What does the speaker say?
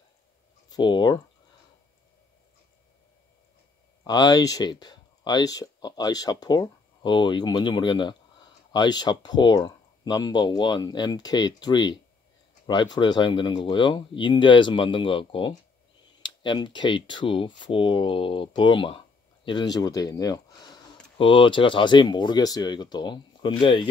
For I shape, I Shapur? 이건 뭔지 모르겠네요. I Shapur number 1 MK3 라이플에 사용되는 거고요. 인디아에서 만든 것 같고 MK2 for Burma 이런 식으로 되어 있네요. 제가 자세히 모르겠어요, 이것도. 그런데 이게